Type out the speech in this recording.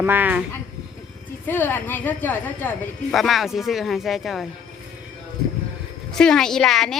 มา อัน สิซื้ออันให้เจ้าจ่อยเจ้าจ่อยไปกิน ป้าเมาสิซื้อให้ใส่จอย ซื้อให้อีหลาแน